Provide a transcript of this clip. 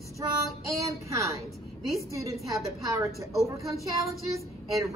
Strong, and kind. These students have the power to overcome challenges and